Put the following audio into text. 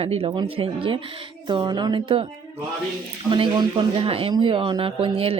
ᱟᱹᱰᱤ ᱞᱚᱜᱚᱱ ᱥᱟᱺᱦᱤᱡ ᱜᱮ᱾ ᱛᱚ ᱱᱚᱜᱼᱚ ᱱᱤᱛᱚᱜ ᱢᱟᱱᱮ ᱜᱚᱱᱯᱚᱱ ᱡᱟᱦᱟᱸ ᱮᱢ ᱦᱩᱭᱩᱜᱼᱟ, ᱚᱱᱟ ᱠᱚ ᱧᱮᱞ।